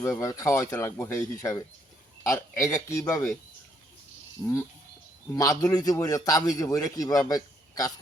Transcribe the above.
কীভাবে খাওয়াইতে লাগবো সেই হিসাবে। আর এটা কীভাবে মাদুলিতে বইরে তাবিজে বইরে কীভাবে কাজ।